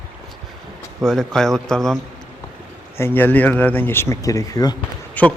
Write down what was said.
Böyle kayalıklardan, engelli yerlerden geçmek gerekiyor. Çok